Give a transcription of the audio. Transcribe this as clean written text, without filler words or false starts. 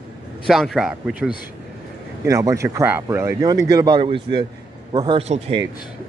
Soundtrack, which was, you know, a bunch of crap, really. The only thing good about it was the rehearsal tapes.